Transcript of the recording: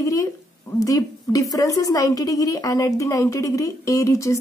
Degree, the difference is 90 degree, and at the 90 degree A reaches.